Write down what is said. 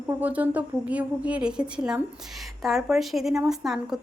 দুপুর পর্যন্ত ভুগিয়ে ভুগিয়ে রেখেছিলাম। তারপরে সেদিন আমার স্নান করতে।